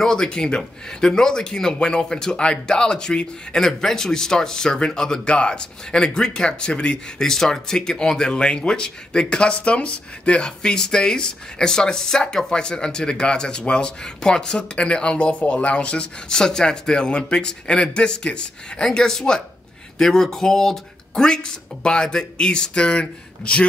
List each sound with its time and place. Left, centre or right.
0.0 s speech: centre
7.2 s speech: centre
18.9 s speech: centre; by 23.7 s left